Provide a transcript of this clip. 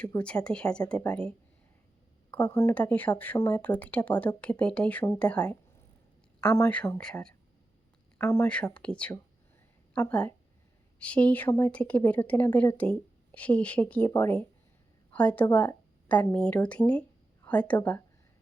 গুছাতে সাজাতে পারে। কখনো তাকে সবসময় প্রতিটা পদক্ষেপে এটাই শুনতে হয়, আমার সংসার, আমার সব কিছু। আবার সেই সময় থেকে বেরোতে না বেরোতেই সে এসে গিয়ে পড়ে হয়তোবা তার মেয়ের অধীনে, হয়তোবা।